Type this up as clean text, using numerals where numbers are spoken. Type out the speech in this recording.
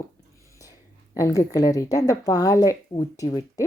நன்கு கிளறிட்டு அந்த பாலை ஊற்றி விட்டு.